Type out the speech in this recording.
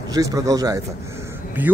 Жизнь продолжается.